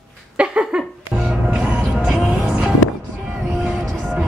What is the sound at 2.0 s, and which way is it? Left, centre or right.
Music, centre.